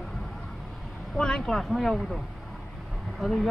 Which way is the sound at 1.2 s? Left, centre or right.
Centre.